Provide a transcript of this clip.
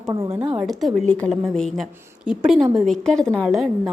பண்ணணுன்னா அடுத்த வெள்ளிக்கிழமை வைங்க. இப்படி நம்ம வைக்கிறதுனால.